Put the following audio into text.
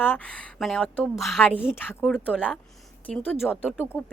মানে অত ভারী ঠাকুর তোলা, কিন্তু যতটুকু।